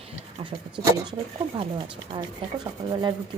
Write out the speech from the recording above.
আশা করছি তোমরা সবাই খুব ভালো আছো। আর দেখো, সকালবেলা রুটি।